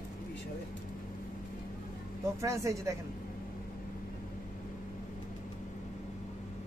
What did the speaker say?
তো ফ্রেন্ডস এই যে দেখেন।